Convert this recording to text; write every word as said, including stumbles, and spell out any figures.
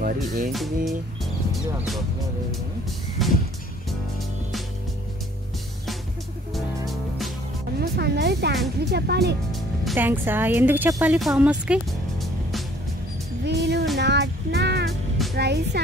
మరి ఏంటిది? ఫార్మర్స్ అందరూ thank you చెప్పాలి. థ్యాంక్సా? ఎందుకు చెప్పాలి ఫార్మర్స్కి? వీళ్ళు నాటిన రైస్.